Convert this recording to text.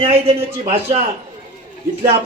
न्याय देण्याची भाषा इथल्या.